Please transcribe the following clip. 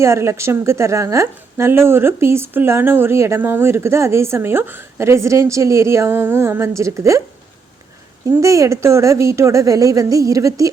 லட்சம்க்கு தர்றாங்க. நல்ல ஒரு பீஸ்ஃபுல்லான ஒரு இடமாவும் இருக்குது. அதே சமயம் ரெசிடென்ஷியல் ஏரியாவும் அமைஞ்சிருக்குது. இந்த இடத்தோட வீட்டோட விலை வந்து 26.